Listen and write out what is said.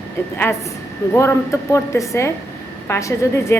আজ গরম তো পড়তেছে, পাশে যদি।